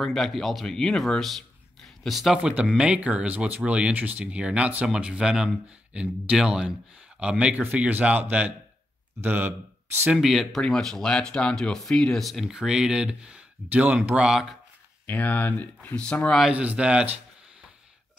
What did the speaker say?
Bring back the Ultimate Universe. The stuff with the Maker is what's really interesting here, not so much Venom and Dylan. Maker figures out that the symbiote pretty much latched onto a fetus and created Dylan Brock, and he summarizes that